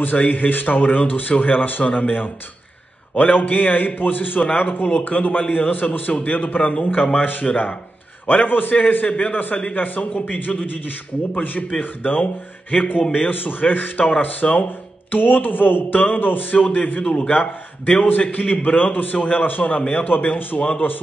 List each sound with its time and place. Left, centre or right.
0.0 s a man's voice: left
10.5 s a man's voice: centre
11.4 s a man's voice: left
13.3 s a man's voice: left
15.0 s speech: left
15.9 s a man's voice: left
20.3 s a man's voice: left